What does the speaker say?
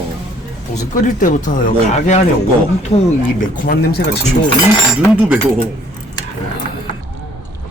무슨 끓일 때부터 가게 안에 온통 이 매콤한 냄새가 지금 눈도 매워.